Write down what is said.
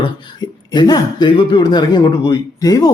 എന്നാ? ദൈവം ഇപ്പൊ ഇവിടുന്ന് ഇറങ്ങി അങ്ങോട്ട് പോയി. ദൈവോ?